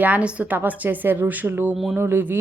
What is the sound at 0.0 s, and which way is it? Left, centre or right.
Speech, right.